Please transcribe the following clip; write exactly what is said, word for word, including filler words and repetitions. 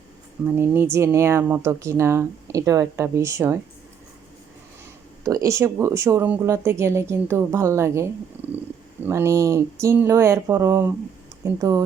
মানে নিজে নেয়ার মতো কিনা, এটাও একটা বিষয়। তো এসব শোরুমগুলোতে গেলে কিন্তু ভাল লাগে, মানে কিনলেও এরপরও কিন্তু।